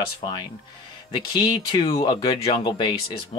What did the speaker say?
Just fine. The key to a good jungle base is